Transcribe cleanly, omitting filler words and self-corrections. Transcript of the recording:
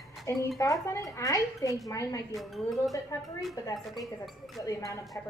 Any thoughts on it? I think mine might be a little bit peppery, but that's okay because that's the amount of pepper.